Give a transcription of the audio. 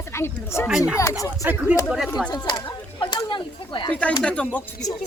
많이 부른 거. 아니, 그게 노래 좋아요. 허경영이 최고야. 일단 좀 목 죽이고.